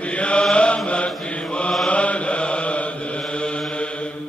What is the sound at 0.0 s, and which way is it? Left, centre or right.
Mantra, left.